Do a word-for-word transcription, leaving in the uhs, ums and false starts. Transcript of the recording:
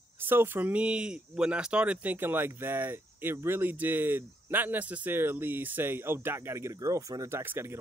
So for me, when I started thinking like that, it really did not necessarily say, oh, Doc gotta get a girlfriend or Doc's gotta get a